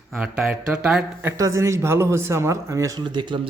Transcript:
আর tyre একটা জিনিস ভালো হচ্ছে আমার, আমি আসলে দেখলাম।